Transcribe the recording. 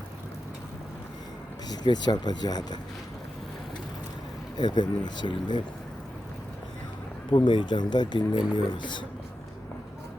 Bisiklet çarpacaktı. Efendim söyleyeyim. Bu meydanda dinleniyoruz.